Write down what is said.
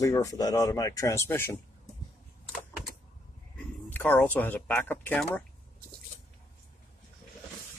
Lever for that automatic transmission. The car also has a backup camera.